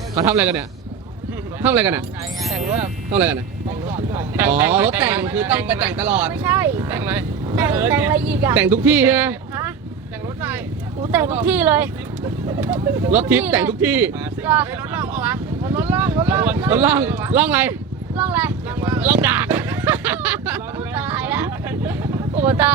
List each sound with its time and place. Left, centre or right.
0.1 s speech: centre
1.6 s speech: centre
2.6 s speech: right
3.2 s speech: centre
11.1 s speech: centre